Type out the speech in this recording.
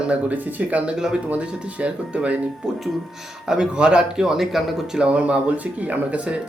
কান্না করেছি, সেই কান্নাগুলো আমি তোমাদের সাথে শেয়ার করতে পারিনি। প্রচুর আমি ঘর আটকে অনেক কান্না করছিলাম। আমার মা বলছে কি, আমার কাছে